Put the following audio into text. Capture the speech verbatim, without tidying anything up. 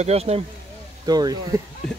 Girl's name? Dory.